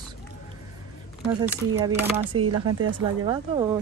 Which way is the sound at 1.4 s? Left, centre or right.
Centre.